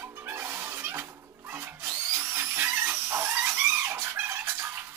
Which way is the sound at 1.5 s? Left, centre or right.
Right.